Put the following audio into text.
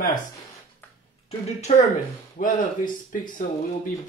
Mask. To determine whether this pixel will be